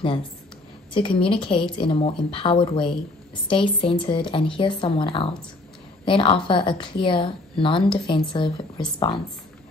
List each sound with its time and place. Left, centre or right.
0.9 s a woman's voice: centre